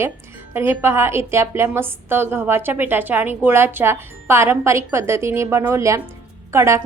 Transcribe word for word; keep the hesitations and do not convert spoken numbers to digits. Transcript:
तर हे पहा, इथे आपल्या मस्त गव्हाच्या पिठाच्या आणि गुळाच्या पारंपरिक पद्धतीने बनवल्या कडक.